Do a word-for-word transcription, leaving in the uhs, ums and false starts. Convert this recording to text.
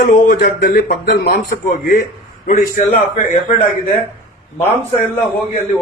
ಹೋಗೋ ಜಾಗದಲ್ಲಿ ಪಕ್ಕದಲ್ಲಿ ಮಾಂಸಕ್ಕೆ ಹೋಗಿ ನೋಡಿ, ಇಷ್ಟೆಲ್ಲ ಎಫೆಕ್ಟ್ ಆಗಿದೆ. ಮಾಂಸ ಎಲ್ಲ ಹೋಗಿ ಅಲ್ಲಿ.